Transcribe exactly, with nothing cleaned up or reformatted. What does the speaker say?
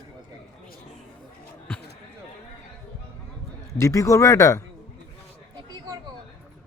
DP করবে এটা? কি করবো?